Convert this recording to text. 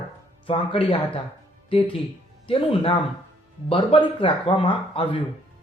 વાંકડિયા હતા, તેથી તેનું નામ બર્બરિક રાખવામાં આવ્યું.